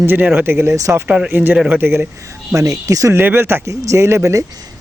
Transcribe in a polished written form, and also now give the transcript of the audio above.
Engineer হতে গেলে, software engineer হতে গেলে মানে কিছু লেভেল থাকে, যেই লেভেলে।